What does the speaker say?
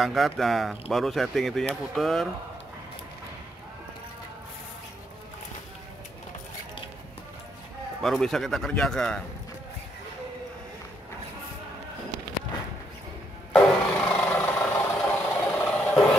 Angkat, nah baru setting itunya puter. Baru bisa kita kerjakan.